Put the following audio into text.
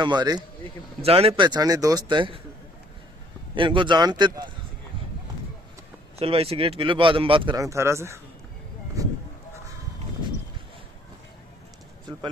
हमारे जाने पहचाने दोस्त हैं, इनको जानते। चल भाई, cigarette P low, बाद में बात करांगे थारा से। चल।